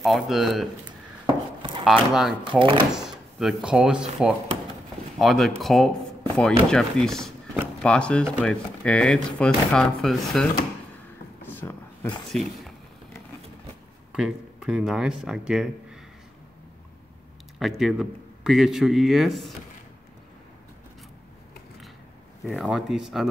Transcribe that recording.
All the online codes, the codes for all the code for each of these boxes, but it's first come, first serve. So let's see. Pretty nice. I get the Pikachu EX and all these other.